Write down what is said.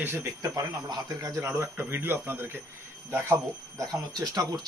এসে দেখতে পারেন। আমরা হাতের কাজের আরও একটা ভিডিও আপনাদেরকে দেখানোর চেষ্টা করছি।